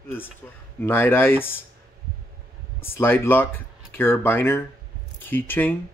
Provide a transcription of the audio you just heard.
This Nite Ize Slidelock Carabiner keychain.